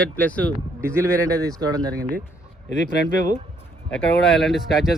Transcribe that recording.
Plus diesel variant అయితే తీసుకురావడం జరిగింది. ఇది ఫ్రంట్ వ్యూ. ఎక్కడ కూడా ఎలాంటి స్క్రాచెస్.